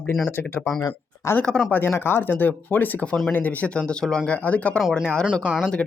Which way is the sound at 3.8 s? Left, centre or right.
Centre.